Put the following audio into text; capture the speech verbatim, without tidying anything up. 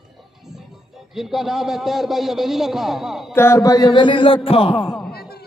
जिनका नाम है तैर भाई हवेली लखा। तैर भाई हवेली लखा।